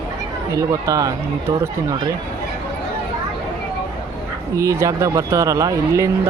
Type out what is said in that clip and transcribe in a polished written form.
ಎಲ್ಲಿ ಗೊತ್ತಾ? ನಿಮ್ಗೆ ತೋರಿಸ್ತೀನಿ ನೋಡ್ರಿ. ಈ ಜಾಗದಾಗ ಬರ್ತಾರಲ್ಲ, ಇಲ್ಲಿಂದ.